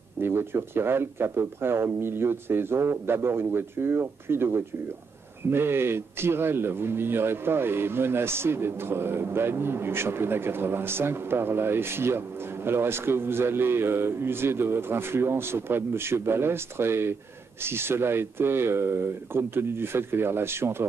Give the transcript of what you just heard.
Des voitures Tyrrell qu'à peu près en milieu de saison, d'abord une voiture, puis deux voitures. Mais Tyrrell, vous ne l'ignorez pas, est menacé d'être banni du championnat 85 par la FIA. Alors est-ce que vous allez user de votre influence auprès de M. Balestre et si cela était, compte tenu du fait que les relations entre